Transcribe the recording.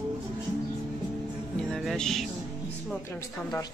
Ненавязчиво. Смотрим стандарт.